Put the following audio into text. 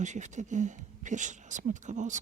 Się wtedy pierwszy raz Matka Boska.